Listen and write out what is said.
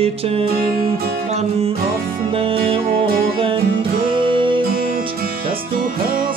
An offene Ohren dringt, dass du hörst.